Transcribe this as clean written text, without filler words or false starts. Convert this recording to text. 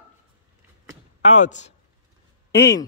Out. In.